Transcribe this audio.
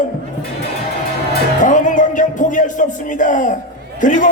광화문 광장 포기할 수 없습니다. 그리고.